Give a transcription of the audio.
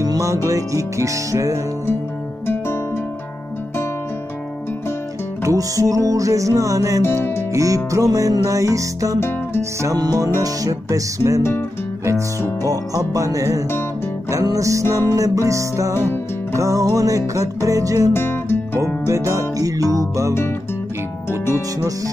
Magle i kiše. Tu su ruže znane i promena ista, samo naše pesme već su poabane. Danas nam ne blista kao nekad pređe, pobeda i ljubav i budućnost.